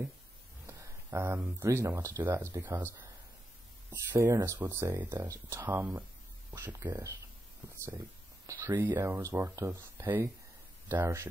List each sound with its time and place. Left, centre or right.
0.7 s speech: right
5.6 s speech: right
8.5 s speech: right